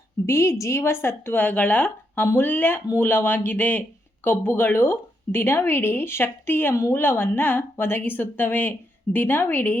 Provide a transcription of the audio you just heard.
B ಜೀವಸತ್ವಗಳ ಅಮೂಲ್ಯ ಮೂಲವಾಗಿದೆ. ಕೊಬ್ಬುಗಳು ದಿನವಿಡೀ ಶಕ್ತಿಯ ಮೂಲವನ್ನು ಒದಗಿಸುತ್ತವೆ. ದಿನವಿಡೀ.